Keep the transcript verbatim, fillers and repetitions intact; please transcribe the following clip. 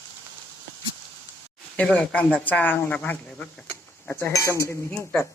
हे बघा, कांदा चांगला भाजलाय बरं का. आता ह्याच्यामध्ये मी हिंग टाकते.